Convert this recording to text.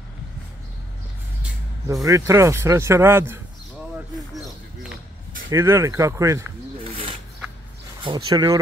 Dobro jutro, srećan rad. Ide li, kako ide? Ide, ide. Hoće li u